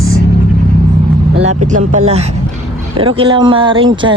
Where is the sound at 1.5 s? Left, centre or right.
Right.